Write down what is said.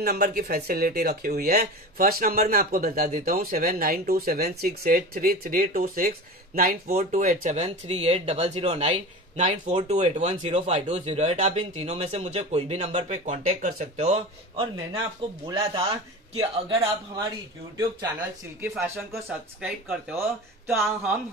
Number की facility रखी हुई है। फर्स्ट नंबर मैं आपको बता देता हूँ 7927683326, 9428738009, 9428105208। आप इन तीनों में से मुझे कोई भी नंबर पे कांटेक्ट कर सकते हो। और मैंने आपको बोला था कि अगर आप हमारी YouTube channel silkie fashion को सब्सक्राइब करते हो तो हम।